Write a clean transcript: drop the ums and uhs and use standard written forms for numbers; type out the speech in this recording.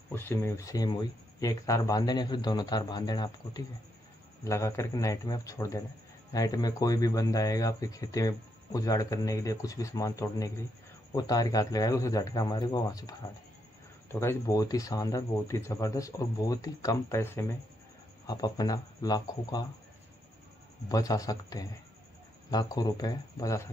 उसी में सेम वही एक तार बांध देना या फिर दोनों तार बांध देना आपको, ठीक है। लगा करके नाइट में आप छोड़ देना। नाइट में कोई भी बंदा आएगा आपके खेती में उजाड़ करने के लिए, कुछ भी सामान तोड़ने के लिए, वो तार के हाथ लगाएगा, उसे झटका मारेगा, वहाँ से फरार। तो गाइस बहुत ही शानदार, बहुत ही ज़बरदस्त और बहुत ही कम पैसे में आप अपना लाखों का बचा सकते हैं, लाखों रुपए बचा सकते हैं।